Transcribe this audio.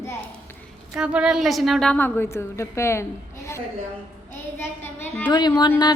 কাপড় আনলে সে না, ওটা আমাগোই তো, ওটা প্যান। এই যে একটা ডোরেমন না।